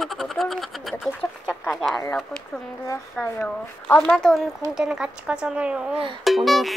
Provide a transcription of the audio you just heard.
모도를 이렇게 촉촉하게 하려고 준비했어요. 엄마도 오늘 공전에 같이 가잖아요. 오늘.